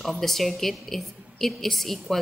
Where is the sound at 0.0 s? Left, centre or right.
Centre.